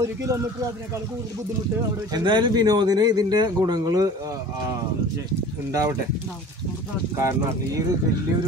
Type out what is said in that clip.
1 kilometre അതിനേക്കാൾ കൂടുതൽ ബുദ്ധിമുട്ട് അവിടെ. എന്തായാലും വിനോദിന് ഇതിന്റെ ഗുണങ്ങൾ ഉണ്ടാവട്ടെ. കാരണം ഈ ഒരു വലിയൊരു